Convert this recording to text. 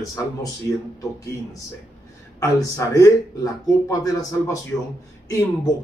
El Salmo 115. Alzaré la copa de la salvación, invocaré.